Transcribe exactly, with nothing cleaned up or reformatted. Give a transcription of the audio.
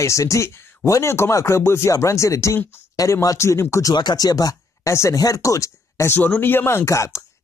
Nti wɔne nkɔmɔ akora bɔ fi aberanteɛ ne tin ɛde ma ato anim coach wakateɛ ba ɛsɛ ne head coach ɛsɛ ɔno ne yam anka.